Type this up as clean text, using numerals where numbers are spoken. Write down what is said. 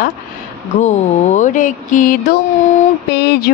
घोड़े की दुम पे।